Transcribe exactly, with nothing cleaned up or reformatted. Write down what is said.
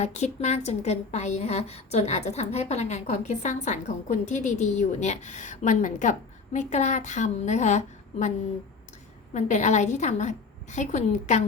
คิดมากจนเกินไปนะคะ จนอาจจะทำให้พลังงานความคิดสร้างสรรค์ของคุณที่ดี ๆ อยู่เนี่ย มันเหมือนกับไม่กล้าทำนะคะ มัน มันเป็นอะไรที่ทำให้คุณกัง